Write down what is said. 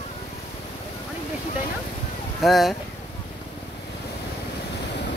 অনেক বেশি, তাই না? হ্যাঁ।